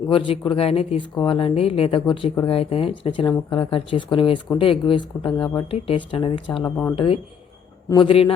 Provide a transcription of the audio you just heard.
గోరుచిక్కుడుకాయనే తీసుకోవాలండి. లేత గోరుచిక్కుడుకాయ అయితే చిన్న చిన్న ముక్కలు కట్ చేసుకొని వేసుకుంటే, ఎగ్ వేసుకుంటాం కాబట్టి టేస్ట్ అనేది చాలా బాగుంటుంది. ముదిరిన.